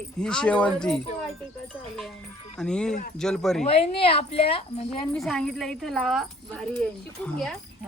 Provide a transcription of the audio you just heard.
ही शेवंती आणि ही जलपरी. वहिनी आपल्या, म्हणजे यांनी सांगितलं इथे लावा, भारी आहे. शिकून घ्या.